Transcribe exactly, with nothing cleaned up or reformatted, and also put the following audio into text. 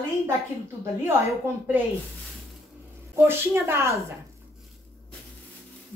Além daquilo tudo ali, ó, eu comprei coxinha da asa.